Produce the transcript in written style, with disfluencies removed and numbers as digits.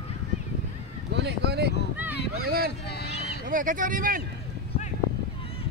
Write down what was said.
Go Nick, go Nick. Iman. Iman, kacau ni Iman.